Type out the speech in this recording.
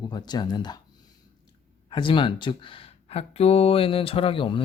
요구받지 않는다. 하지만 즉 학교에는 철학이 없는.